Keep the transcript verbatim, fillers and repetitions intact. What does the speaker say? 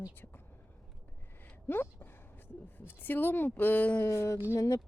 Ну, в цілому е, не.